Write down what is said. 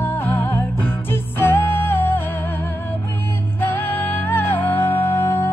To serve with love.